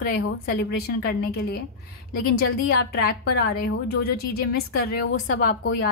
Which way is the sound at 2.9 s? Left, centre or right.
Left.